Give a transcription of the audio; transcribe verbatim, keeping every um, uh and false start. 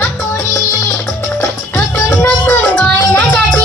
পরি, নতুন নতুন গয়না।